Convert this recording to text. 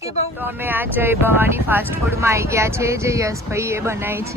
તો અમે આ જય ભવાની ફાસ્ટ ફૂડમાં આવી ગયા છે, જે યશભાઈએ બનાવી છે.